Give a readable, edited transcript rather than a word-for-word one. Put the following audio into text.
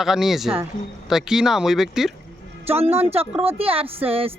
টাকা নিয়েছে। হ্যাঁ। তা কি নাম ওই ব্যক্তির? চন্দন চক্রবর্তী আর।